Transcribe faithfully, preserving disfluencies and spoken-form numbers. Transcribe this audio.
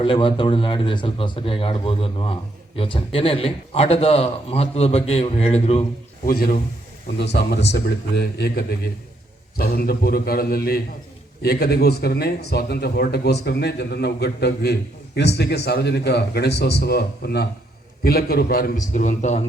ಒಳ್ಳೆ ವಾತಾವರಣದಲ್ಲಿ ಆಡಿದರೆ ಸ್ವಲ್ಪ ಸರಿಯಾಗಿ ಆಡ್ಬೋದು ಅನ್ನುವ ಯೋಚನೆ. ಏನೇ ಇರಲಿ, ಆಟದ ಮಹತ್ವದ ಬಗ್ಗೆ ಇವರು ಹೇಳಿದ್ರು ಪೂಜ್ಯರು. ಒಂದು ಸಾಮರಸ್ಯ ಬೆಳೀತದೆ, ಏಕತೆಗೆ. ಸ್ವಾತಂತ್ರ್ಯ ಪೂರ್ವ ಕಾಲದಲ್ಲಿ ಏಕತೆಗೋಸ್ಕರನೇ, ಸ್ವಾತಂತ್ರ್ಯ ಹೋರಾಟಕ್ಕೋಸ್ಕರನೇ ಜನರನ್ನ ಒಗ್ಗಟ್ಟಾಗಿ ಇರಿಸಲಿಕ್ಕೆ ಸಾರ್ವಜನಿಕ ಗಣೇಶೋತ್ಸವವನ್ನ ತಿಲಕರು ಪ್ರಾರಂಭಿಸಿದ್ರು ಅಂತ.